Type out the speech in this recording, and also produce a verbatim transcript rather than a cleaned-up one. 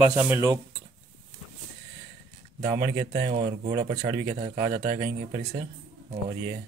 भाषा में लोग धामण कहते हैं और घोड़ा पछाड़ भी कहता है, कहा जाता है कहीं पर इसे। और ये।